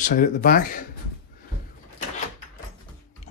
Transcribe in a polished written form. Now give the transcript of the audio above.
Side at the back.